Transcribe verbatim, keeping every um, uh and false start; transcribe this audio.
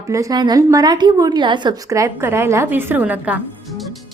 आपलं channel Marathi बोर्डला subscribe करायला विसरू नका.